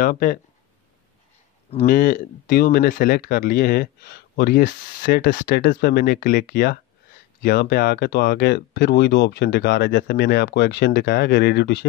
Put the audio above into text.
यहाँ पे मैं तीनों मैंने सेलेक्ट कर लिए हैं और ये सेट स्टेटस पे मैंने क्लिक किया। यहाँ पे आके तो आगे फिर वही दो ऑप्शन दिखा रहा है, जैसे मैंने आपको एक्शन दिखाया कि ready to ship.